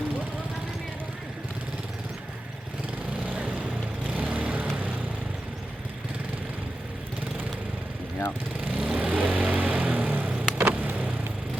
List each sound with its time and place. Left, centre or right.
3.2 s vehicle: right
8.6 s vehicle: right